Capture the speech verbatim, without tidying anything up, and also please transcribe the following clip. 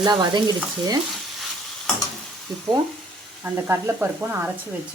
நல்லா வதங்கிடுச்சு. இப்போது அந்த கடலைப்பருப்பும் நான் அரைச்சி வச்சு.